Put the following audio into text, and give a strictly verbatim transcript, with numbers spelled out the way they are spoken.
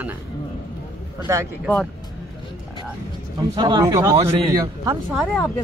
खुदा की बहुत। हम सब आप लोगों का बहुत शुक्रिया। हम सारे आपके।